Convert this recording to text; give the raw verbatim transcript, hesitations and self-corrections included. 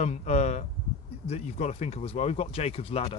Um, uh, that you've got to think of as well. We've got Jacob's Ladder.